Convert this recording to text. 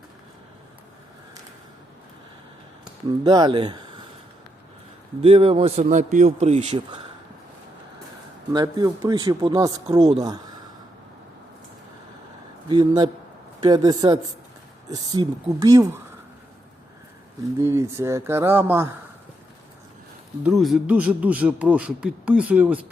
Далі дивимося на півпричіп. На півпричіп у нас крона. Він на 57 кубів. Дивіться, яка рама. Друзі, дуже-дуже прошу, підписуємось.